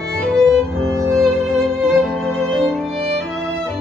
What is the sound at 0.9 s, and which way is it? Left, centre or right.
Violin, centre.